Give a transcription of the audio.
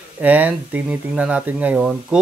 And tinitingnan natin ngayon kung